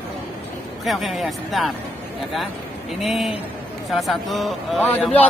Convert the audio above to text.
Oke ya, sebentar. Ya kan? Ini salah satu yang